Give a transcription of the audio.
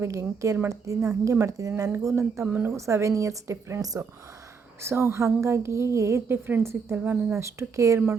ಇವಾಗ ಹೆಂಗೆ ಕೇರ್ ಮಾಡ್ತಿದ್ದೀನಿ ಹಾಗೆ ಮಾಡ್ತಿದ್ದೀನಿ. ನನಗೂ ನನ್ನ ತಮ್ಮನಿಗೂ 7 years difference. So ಹಾಗಾಗಿ ಏಜ್ ಡಿಫ್ರೆನ್ಸ್ ಇತ್ತಲ್ವ, ನಾನು ಅಷ್ಟು ಕೇರ್.